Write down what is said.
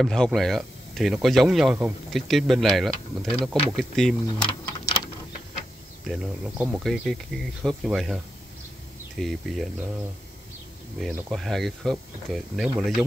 Hông này á thì nó có giống nhau hay không? Cái bên này đó mình thấy nó có một cái tim để nó có một cái khớp như vậy ha. Thì bây giờ nó có hai cái khớp. Okay. Nếu mà nó giống.